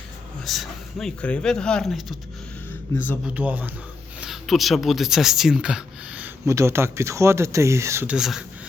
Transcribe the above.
Ось. Ну і краєвид гарний тут не забудовано. Тут ще буде ця стінка, буде отак підходити і сюди.